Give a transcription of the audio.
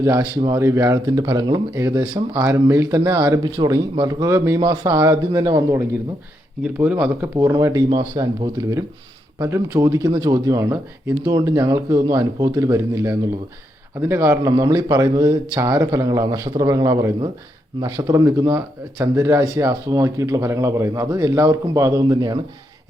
രാശി മാറിയ വ്യാഴത്തിന്റെ ഫലങ്ങളും ഏകദേശം മെയ്യിൽ തന്നെ ആരംഭിച്ചു തുടങ്ങി. പലർക്കൊക്കെ മെയ് മാസം ആദ്യം തന്നെ വന്നു തുടങ്ങിയിരുന്നു. എങ്കിൽ പോലും അതൊക്കെ പൂർണ്ണമായിട്ട് ഈ മാസം അനുഭവത്തിൽ വരും. പലരും ചോദിക്കുന്ന ചോദ്യമാണ്, എന്തുകൊണ്ട് ഞങ്ങൾക്ക് ഇതൊന്നും അനുഭവത്തിൽ വരുന്നില്ല എന്നുള്ളത്. അതിന്റെ കാരണം നമ്മളീ പറയുന്നത് ചാരഫലങ്ങളാണ്, നക്ഷത്രഫലങ്ങളാണ് പറയുന്നത്. നക്ഷത്രം നിൽക്കുന്ന ചന്ദ്രരാശിയെ ആസ്പദമാക്കിയിട്ടുള്ള ഫലങ്ങളാണ് പറയുന്നത്. അത് എല്ലാവർക്കും ബാധകം തന്നെയാണ്.